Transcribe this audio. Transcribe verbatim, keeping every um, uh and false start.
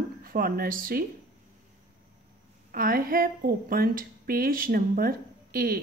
For nursery. I have opened page number eight.